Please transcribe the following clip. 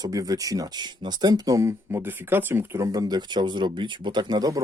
Sobie wycinać. Następną modyfikacją, którą będę chciał zrobić, bo tak na dobrą